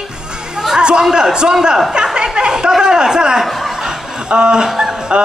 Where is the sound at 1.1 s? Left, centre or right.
Right.